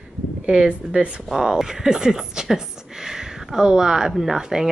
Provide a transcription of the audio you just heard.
is this wall, because it's just a lot of nothing.